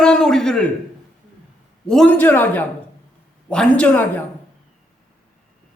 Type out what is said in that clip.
우리들을 온전하게 하고 완전하게 하고.